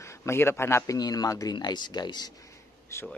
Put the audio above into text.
Mahirap hanapin yung mga green eyes, guys. So,